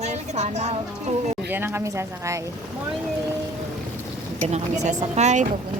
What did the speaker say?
Sana. Diyan na kami sasakay. Morning! Diyan na kami sasakay. Papunta.